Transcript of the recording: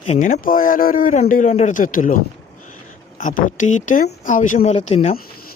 എങ്ങനെ പോയാലും ഒരു 2 കിലോന്റെ അടുത്ത് എത്തുള്ളൂ. അപ്പോൾ തീറ്റയും ആവശ്യം പോലെ തിന്നാം.